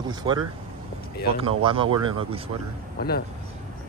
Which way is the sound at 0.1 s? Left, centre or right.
Centre.